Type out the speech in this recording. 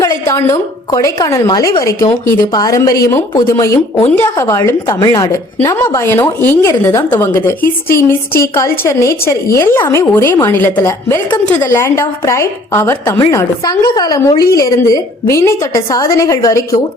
தாண்டும் கொடைக்கானல் மலை வரைக்கும் இது பாரம்பரியமும் புதுமையும் ஒன்றாக வாழும் தமிழ்நாடு. நம்ம பயணம் இங்க இருந்து தான் துவங்குது. ஹிஸ்டரி, மிஸ்ட்ரி, culture, nature எல்லாமே ஒரே மாநிலத்துல. Welcome to the land of pride, our Tamil Nadu. சங்ககால மொழியிலிருந்து விண்ணை தொட்ட சாதனைகள் வரைக்கும்.